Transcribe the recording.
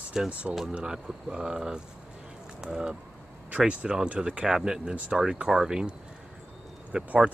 Stencil, and then I traced it onto the cabinet and then started carving. The part